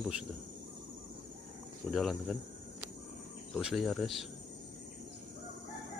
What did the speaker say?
Bus itu. Tuh jalan kan. Terus liar guys.